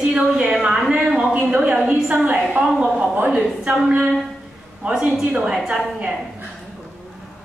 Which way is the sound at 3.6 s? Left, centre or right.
Centre.